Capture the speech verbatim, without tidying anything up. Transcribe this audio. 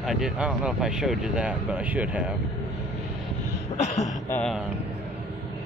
I did. I don't know if I showed you that, but I should have. um,